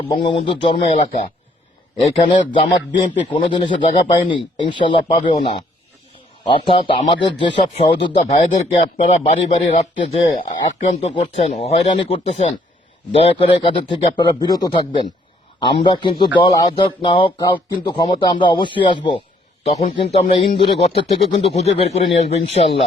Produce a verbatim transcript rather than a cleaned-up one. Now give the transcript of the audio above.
বঙ্গবন্ধুর জন্ম এলাকা। এখানে জামাত বিএনপি কোনোদিন এসে জায়গা পায়নি, ইনশাল্লাহ পাবেও না। অর্থাৎ আমাদের যেসব সহযোদ্ধা ভাইদেরকে আপনারা বাড়ি বাড়ি রাত্রে যে আক্রান্ত করছেন, হয়রানি করতেছেন, দয়া করে কাদের থেকে আপনারা বিরত থাকবেন। আমরা কিন্তু দল আজ হোক না হোক কাল কিন্তু ক্ষমতা আমরা অবশ্যই আসবো, তখন কিন্তু আমরা ইন্দুরে গর্তের থেকে কিন্তু খুঁজে বের করে নিয়ে আসবো ইনশাল্লাহ।